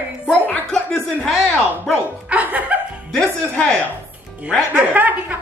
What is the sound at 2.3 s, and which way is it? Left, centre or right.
Speech, right.